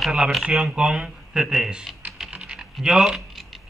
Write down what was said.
Hacer la versión con TTS. Yo